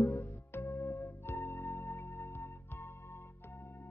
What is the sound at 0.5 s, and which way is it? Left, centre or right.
Music, left.